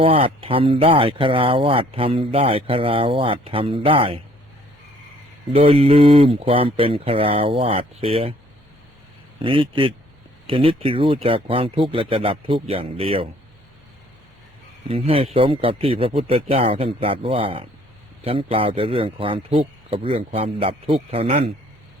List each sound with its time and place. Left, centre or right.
0.0 s speech: right
5.5 s speech: right
9.4 s speech: centre
14.8 s speech: right